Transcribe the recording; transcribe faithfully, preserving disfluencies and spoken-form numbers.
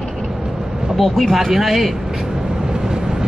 啊，无几拍停啦彼。